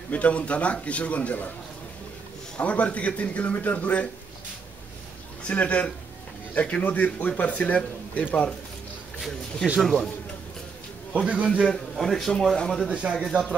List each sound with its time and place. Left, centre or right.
0.1 s speech: left
2.6 s speech: left
5.5 s a man's voice: left
9.8 s a man's voice: centre
11.2 s a man's voice: right
11.6 s a man's voice: centre
12.8 s a man's voice: right